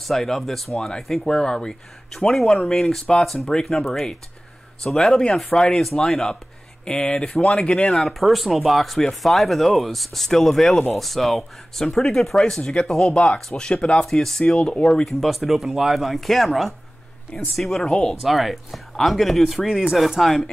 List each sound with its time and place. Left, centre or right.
0.0 s speech: centre
14.4 s speech: centre
15.0 s speech: centre